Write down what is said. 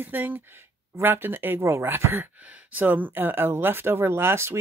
Thing wrapped in the egg roll wrapper. So a leftover last week.